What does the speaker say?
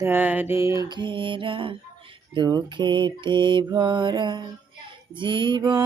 ধারে ঘেরা দুঃখেতে ভরা জীবন।